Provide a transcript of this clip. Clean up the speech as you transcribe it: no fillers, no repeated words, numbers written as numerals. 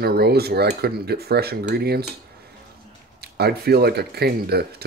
Arose where I couldn't get fresh ingredients, I'd feel like a king to